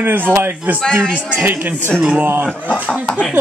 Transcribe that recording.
Is like, this dude is taking too long.